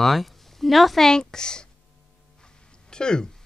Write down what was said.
I? No thanks. 2.